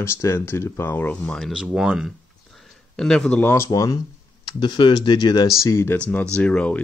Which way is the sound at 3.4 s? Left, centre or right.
Left.